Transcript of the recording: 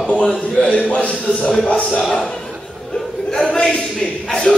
Mon Dieu, et moi je ne savais pas ça. That amazes me. As soon